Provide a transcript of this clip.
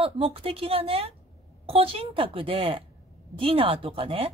目的がね、個人宅でディナーとかね、